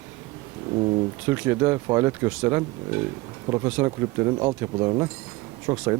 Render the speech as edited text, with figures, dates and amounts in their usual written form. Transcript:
Türkiye'de faaliyet gösteren profesyonel kulüplerin altyapılarına çok sayıda.